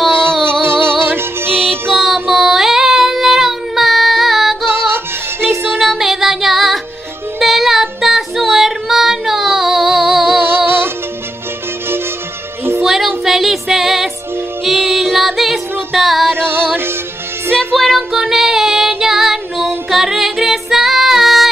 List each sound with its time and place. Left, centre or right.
0.3 s music: centre
0.6 s music: right
1.9 s child singing: centre
4.8 s music: right
5.8 s music: centre
10.4 s music: right
12.8 s music: centre
16.3 s music: right
17.7 s child singing: centre
19.9 s music: centre